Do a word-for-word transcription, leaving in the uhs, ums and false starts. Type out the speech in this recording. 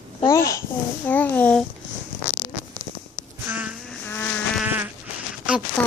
Look up.